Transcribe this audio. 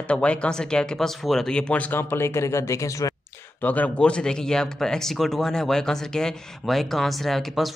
तो y का answer क्या है आपके पास 4 है। तो ये पॉइंट्स कहाँ पर ले करेगा देखें स्टूडेंट। तो अगर आप गौर से देखें ये आपके पास x equal to 1 है, y का आंसर क्या है, y का आंसर है आपके पास।